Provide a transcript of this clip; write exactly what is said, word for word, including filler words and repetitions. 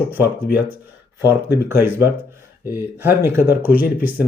Çok farklı bir at. Farklı bir Kaysbert. E, her ne kadar Kocaeli pistine